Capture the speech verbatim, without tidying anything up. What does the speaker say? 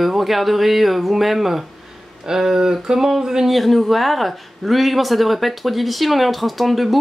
Vous regarderez vous-même euh, comment venir nous voir. Logiquement ça devrait pas être trop difficile, on est en train stand debout.